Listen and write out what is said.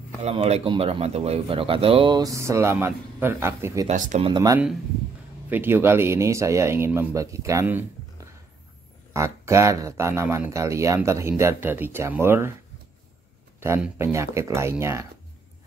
Assalamualaikum warahmatullahi wabarakatuh. Selamat beraktivitas teman-teman. Video kali ini saya ingin membagikan agar tanaman kalian terhindar dari jamur dan penyakit lainnya.